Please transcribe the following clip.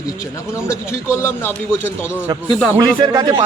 দিচ্ছেন। এখন আমরা কিছুই করলাম না, আপনি বলছেন তদন্ত। কিন্তু পুলিশের কাছে।